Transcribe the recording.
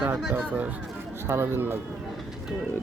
একটা আছে, সারাদিন লাগবে। তো।